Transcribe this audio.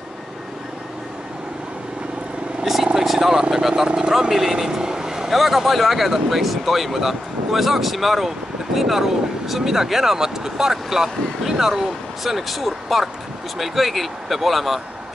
Ja siit võiksid alata ka Tartu trammiliinid ja väga palju ägedat võiks siin toimuda, kui me saaksime aru, et linnaruum, see on midagi enamat kui parkla. Linnaruum, see on üks suur park, kus meil kõigil peab olema.